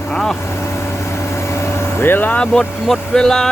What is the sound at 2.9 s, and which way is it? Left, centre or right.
Vehicle, centre.